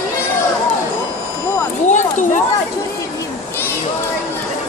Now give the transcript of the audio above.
Вон тут.